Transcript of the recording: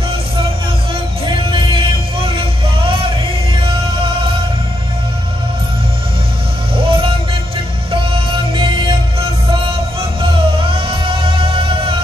सब्ज़ खिली फुलकारियां, ओ रंग चिट्टा नीयत साफ दा।